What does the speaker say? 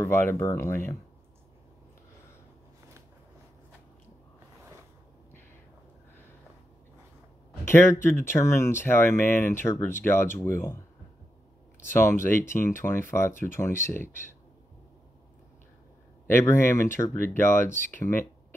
Provide a burnt lamb. Character determines how a man interprets God's will. Psalms 18:25 through 26. Abraham interpreted God's